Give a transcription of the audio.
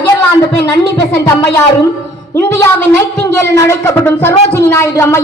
Ireland பெண் அன்னி பெசன்ட் அம்மையாரும், இந்தியாவின் Nightingale என அழைக்கப்படும் சரோஜினி நாயுடு.